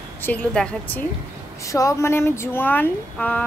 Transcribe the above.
সেগুলো দেখাচ্ছি সব। মানে আমি জোয়ান।